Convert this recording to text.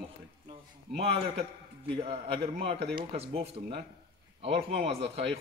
مخورین. ما اگر کد یگو کس بوفتم نه، اول خو ما معذرت خواهی.